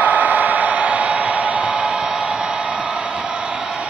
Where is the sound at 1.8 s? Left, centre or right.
Right.